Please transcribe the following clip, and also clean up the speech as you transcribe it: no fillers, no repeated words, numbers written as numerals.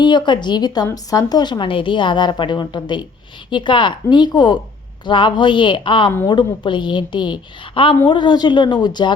నీ యొక్క జీవితం సంతోషం అనేది ఆధారపడి ఉంటుంది. ఇక నీకు రాబోయే ఆ మూడు ముప్పులు ఏంటి? ఆ 3 రోజుల్లో నువ్వు.